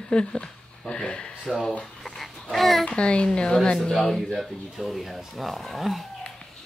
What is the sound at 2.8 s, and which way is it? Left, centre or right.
A child's voice, left.